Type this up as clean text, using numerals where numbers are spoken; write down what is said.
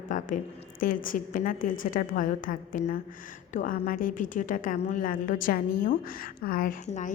পাবে, তেল ছিটবে না, তেল ছেটার ভয়ও থাকবে না। তো আমার এই ভিডিওটা কেমন লাগলো জানিও, আর লাইক।